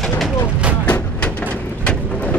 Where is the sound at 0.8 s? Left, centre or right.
Left.